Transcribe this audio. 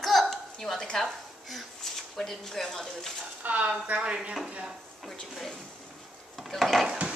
Cup. You want the cup? What did Grandma do with the cup? Grandma didn't have a cup. Where'd you put it? Go get the cup.